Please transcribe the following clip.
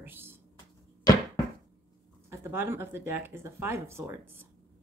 At the bottom of the deck is the Five of Swords.